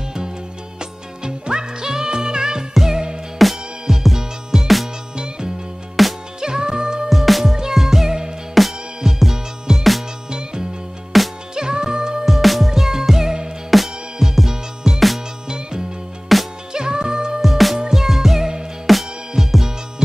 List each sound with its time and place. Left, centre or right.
0.7 s music: right
6.0 s music: centre
6.4 s music: centre
7.1 s music: centre
9.0 s music: centre
11.1 s music: centre
11.5 s music: centre
12.3 s music: centre
15.4 s music: centre
16.3 s music: centre
16.7 s music: centre
17.4 s music: centre
17.7 s music: centre